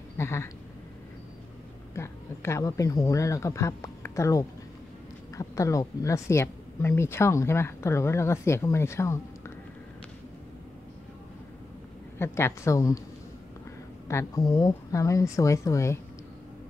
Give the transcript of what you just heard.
นะคะ กะว่าเป็นหูแล้วเราก็พับตลบ พับตลบแล้วเสียบมันมีช่องใช่ไหมตลบแล้วเราก็เสียบเข้ามาในช่อง ก็จัดทรง ตัดหูทำให้มันสวยๆ